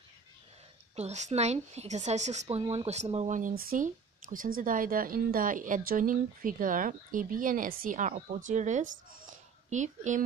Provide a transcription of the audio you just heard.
Class 9, exercise 6.1, question number 1 yengsi. Question sida in the adjoining figure AB and AC are opposite rays. If A.